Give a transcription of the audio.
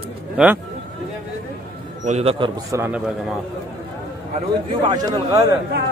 ها؟ ودي ذكر بالصلاة على النبي يا جماعة. على اليوتيوب عشان الغلا.